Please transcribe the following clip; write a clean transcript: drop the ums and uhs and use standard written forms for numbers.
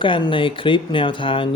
กันในคลิปแนวทาง